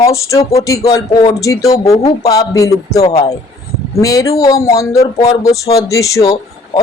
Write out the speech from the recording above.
অষ্টকোটিকল্প অর্জিত বহু পাপ বিলুপ্ত হয়। মেরু ও মন্দর পর্বত সদৃশ।